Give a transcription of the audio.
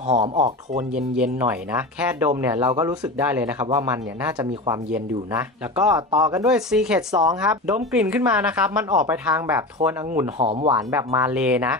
หอมออกโทนเย็นๆหน่อยนะ แค่ดมเนี่ยเราก็รู้สึกได้เลยนะครับว่ามันเนี่ยน่าจะมีความเย็นอยู่นะ แล้วก็ต่อกันด้วย Secret 2 ครับ ดมกลิ่นขึ้นมานะครับ มันออกไปทางแบบโทนองุ่นหอมหวานแบบมาเลนะ